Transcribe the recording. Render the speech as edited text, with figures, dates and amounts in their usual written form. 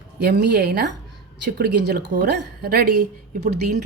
Emmy అయిన చిక్కుడు గింజల కూర రెడీ. ఇప్పుడు దీంట్లో